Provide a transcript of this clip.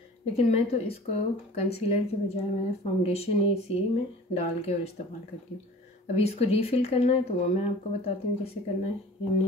लेकिन मैं तो इसको कंसीलर के बजाय मैं फाउंडेशन ही इसी में डाल के और इस्तेमाल करती हूँ। अभी इसको रीफ़िल करना है तो वो मैं आपको बताती हूँ कैसे करना है। ये हमने।